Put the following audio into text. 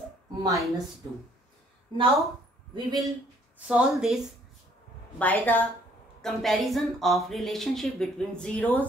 minus 2. Now we will solve this by the comparison of relationship between zeros.